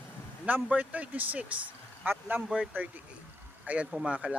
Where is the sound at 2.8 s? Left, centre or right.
Right.